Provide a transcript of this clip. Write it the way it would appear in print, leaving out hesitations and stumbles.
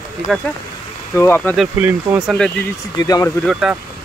ঠিক আছে। তো আপনাদের ফুল ইনফরমেশানটা দিয়ে দিচ্ছি। যদি আমার ভিডিওটা